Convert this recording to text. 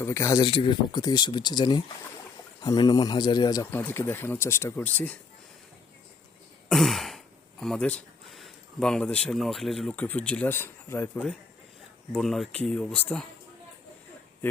সবাইকে হাজারি টিভির পক্ষ থেকে শুভেচ্ছা জানিয়ে আমি নোমান হাজারি আজ আপনাদেরকে দেখানোর চেষ্টা করছি আমাদের বাংলাদেশের নোয়াখালীর লক্ষ্মীপুর জেলার রায়পুরে বন্যার কী অবস্থা।